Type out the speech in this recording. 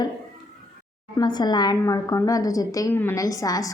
Masala add ಮಾಡಿಕೊಂಡು ಅದ್ರ ಜೊತೆಗೆ ನಿಮ್ಮ ಮನೇಲಿ ಸಾಸ್.